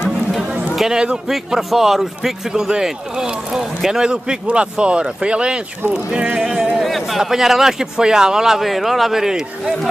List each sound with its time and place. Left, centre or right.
0.7 s a man's voice: centre
6.4 s a sound: centre
6.8 s speech: centre